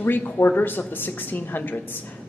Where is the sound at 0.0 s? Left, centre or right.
Left.